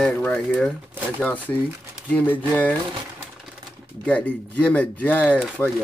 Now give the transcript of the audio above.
Right here, as y'all see, Jimmy Jazz. Got the Jimmy Jazz for you.